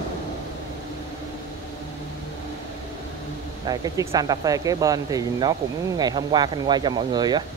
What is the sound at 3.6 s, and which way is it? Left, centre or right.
Speech, centre.